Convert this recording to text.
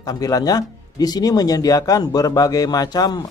Tampilannya di sini menyediakan berbagai macam